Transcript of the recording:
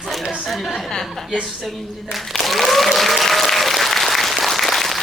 열심히 살던 예수정입니다.